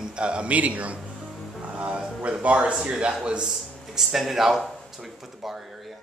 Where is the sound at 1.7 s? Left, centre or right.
Right.